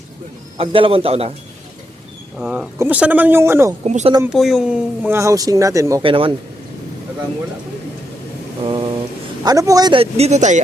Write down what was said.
Ag 2 taon na. Ah, kumusta naman yung ano? Kumusta naman po yung mga housing natin? Okay naman. Parang wala pa rin. Ah, ano po kayo dito, tay?